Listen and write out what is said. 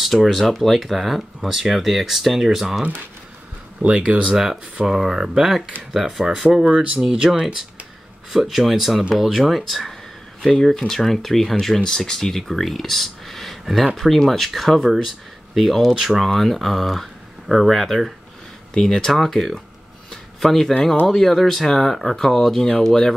Stores up like that, unless you have the extenders on. Leg goes that far back, that far forwards, knee joint, foot joints on the ball joint. Figure can turn 360 degrees. And that pretty much covers the Ultron, or rather, the Nataku. Funny thing, all the others are called, you know, whatever.